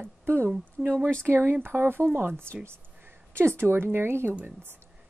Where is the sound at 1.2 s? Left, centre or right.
Right.